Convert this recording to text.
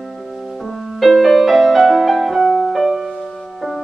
(no speech)